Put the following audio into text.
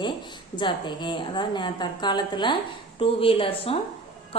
जाते हैं. அதாவது தற்காலத்தில் டூ வீலர்ஸும்.